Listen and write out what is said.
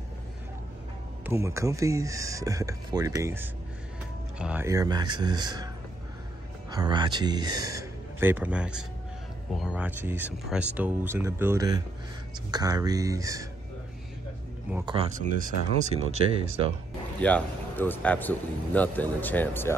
Puma Comfies, 40 beans. Air Maxes, Huaraches, Vapor Max, more Huaraches, some Prestos in the building, some Kyries, more Crocs on this side. I don't see no J's though. Yeah, there was absolutely nothing in Champs, yeah.